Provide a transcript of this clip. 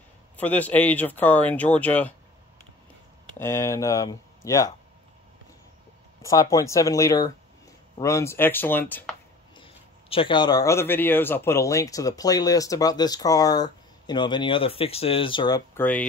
for this age of car in Georgia. And yeah, 5.7 liter, runs excellent. Check out our other videos. I'll put a link to the playlist about this car, you know, of any other fixes or upgrades.